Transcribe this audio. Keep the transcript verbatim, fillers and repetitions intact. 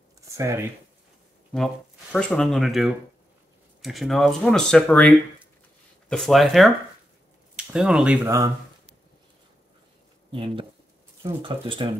Fatty. Well, first what I'm gonna do, actually no, I was gonna separate the flat hair. I think I'm gonna leave it on. And I'm gonna cut this down.